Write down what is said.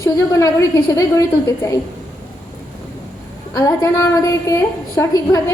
সুযোগ্য নাগরিক হিসেবে গড়ে তুলতে চাই। আল্লাহ যেন আমাদেরকে সঠিকভাবে।